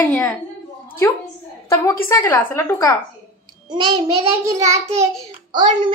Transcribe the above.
नहीं है। क्यों? तब वो किसका गिलास है? लड्डू का? नहीं, मेरा गिलास है और।